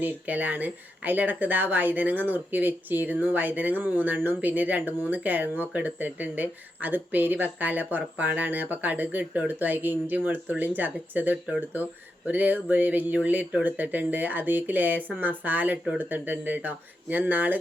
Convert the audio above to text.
ഇരിക്കലാണ്. അതിലിടക്ക് ഇതാ വഴുതനങ്ങ നുറുക്കി വെച്ചിരുന്നു. വഴുതനങ്ങ 3 എണ്ണും പിന്നെ 2-3 കിഴങ്ങൊക്കെ എടുത്തിട്ടുണ്ട്. അത് ഉപ്പേരി വെക്കാനുള്ള പുറപ്പാടാണ്. അപ്പോൾ കടുക് ഇട്ട് കൊടുത്തു. അതിലേക്ക് ഇഞ്ചിയും വെളുത്തുള്ളിയും ചതച്ചത് ഇട്ട് കൊടുത്തു. ഒരു വെല്ലുള്ളി ഇട്ട് കൊടുത്തിട്ടുണ്ട്. അതിലേക്ക് ലേശം മസാല ഇട്ട് കൊടുത്തിട്ടുണ്ട് കേട്ടോ. ഞാൻ നാളെ.